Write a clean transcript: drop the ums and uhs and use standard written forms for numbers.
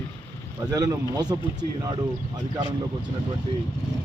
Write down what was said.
ప్రజలను మోసపుచ్చి ఈనాడు అధికారంలోకి వచ్చినటువంటి.